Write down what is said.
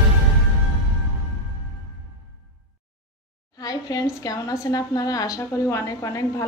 Hi friends, কেমন আছেন আপনারা? আশা করি অনেক অনেক ভালো।